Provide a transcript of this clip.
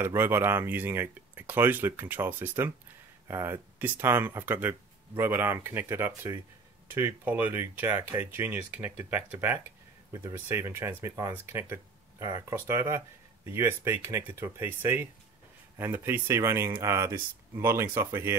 The robot arm using a closed loop control system. This time I've got the robot arm connected up to two Pololu JRK Juniors connected back to back, with the receive and transmit lines connected crossed over, the USB connected to a PC, and the PC running this modeling software here.